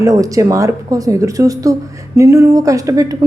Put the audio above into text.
వచ్చే మార్పు కోసం ఎదురు చూస్తూ నిన్ను నువ్వు కష్టపెట్టుకుంటే.